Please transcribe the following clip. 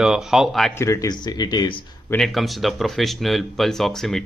How accurate it is when it comes to the professional pulse oximeter.